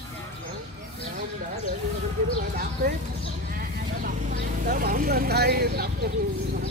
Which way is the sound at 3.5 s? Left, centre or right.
Right.